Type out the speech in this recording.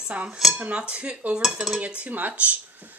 Some. I'm not too overfilling it too much.